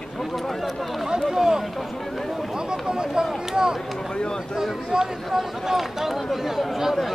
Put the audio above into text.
Vamos con la estabilidad.